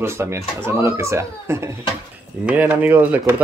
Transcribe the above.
También, hacemos lo que sea. Y miren, amigos, le cortamos.